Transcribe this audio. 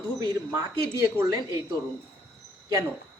বান্ধবীর মাকে বিয়ে করলেন এই তরুণ, কেন?